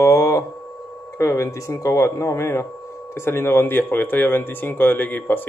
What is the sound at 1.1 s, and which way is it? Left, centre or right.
A man's voice, left.